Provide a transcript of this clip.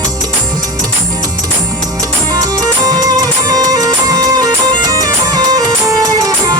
(no speech)